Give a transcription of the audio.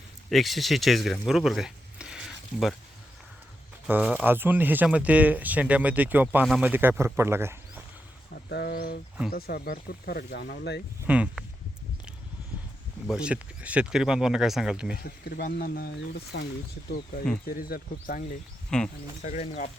146 gram, बरोबर काय? बरं, अजून ह्याच्यामध्ये शेंड्यामध्ये किंवा पानामध्ये काय फरक पडला काय? आता तसा भरपूर फरक जाणवला आहे. बरं, शेतकरी बांधवांना काय सांगाल तुम्ही? शेतकरी बांधवांना एवढंच सांगू इच्छितो का याचे रिझल्ट खूप चांगले आणि सगळ्यांनी.